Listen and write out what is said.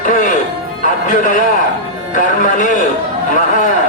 అభ్యుదయ కర్మణి మహా.